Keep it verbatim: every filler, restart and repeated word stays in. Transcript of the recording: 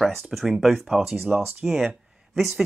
Between both parties last year, this video.